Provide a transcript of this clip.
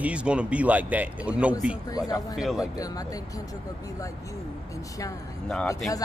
He's gonna be like that or no beat. Like, I feel like that. I think Kendrick will be like you and shine. Nah, I think.